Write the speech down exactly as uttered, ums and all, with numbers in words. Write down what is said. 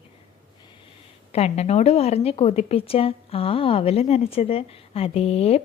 കണ്ണനോട് പറഞ്ഞ് കൊതിപ്പിച്ച ആ അവല് നനച്ചത് അതേ.